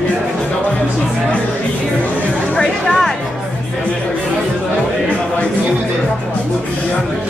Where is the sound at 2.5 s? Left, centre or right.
Centre.